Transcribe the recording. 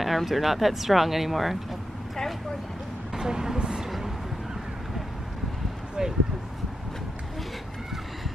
My arms are not that strong anymore. Can I record that? So I have a story for you. Wait.